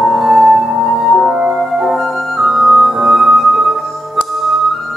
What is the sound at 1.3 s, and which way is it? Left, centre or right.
Music, right.